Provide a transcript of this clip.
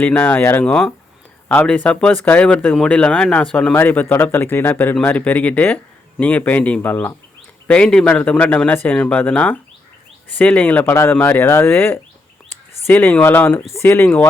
க்ளீனாக இறங்கும். அப்படி சப்போஸ் கழுவுறதுக்கு முடியலன்னா நான் சொன்ன மாதிரி இப்போ தொடப்பத்தில் க்ளீனாக பெருக்கிற மாதிரி பெருக்கிட்டு நீங்கள் பெயிண்டிங் பண்ணலாம். பெயிண்டிங் பண்ணுறதுக்கு முன்னாடி நம்ம என்ன செய்யணும்னு பார்த்தோன்னா, சீலிங்கில் படாத மாதிரி, அதாவது சீலிங் ஓரம் வந்து சீலிங்.